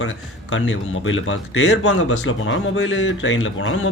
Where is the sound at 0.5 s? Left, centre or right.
Left.